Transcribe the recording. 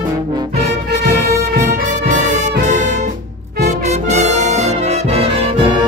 (no speech)